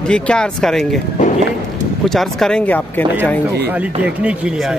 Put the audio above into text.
जी क्या अर्ज़ करेंगे? कुछ अर्ज़ करेंगे आप, कहना चाहेंगे? खाली देखने के लिए आए।